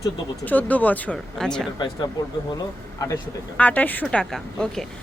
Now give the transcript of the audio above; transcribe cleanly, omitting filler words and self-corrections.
14 বছর। 14 বছর, আচ্ছা। এটার প্রাইসটা পড়বে হলো 2800 টাকা। 2800 টাকা, ওকে।